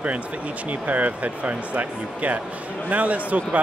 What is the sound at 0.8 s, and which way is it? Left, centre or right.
Speech, right.